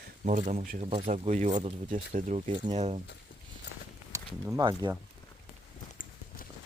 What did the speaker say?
Morda mu się chyba zagoiła do 22, nie wiem. No magia.